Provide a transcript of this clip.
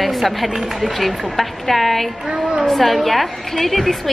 So I'm heading to the gym for back day. So yeah, clearly this week.